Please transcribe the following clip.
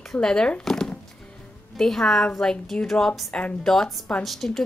Leather. They have like dewdrops and dots punched into